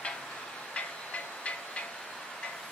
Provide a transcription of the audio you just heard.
(no speech)